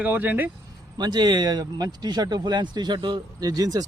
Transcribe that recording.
Cover చేయండి. మంచి మంచి T shirt, full hands T shirt, jeans.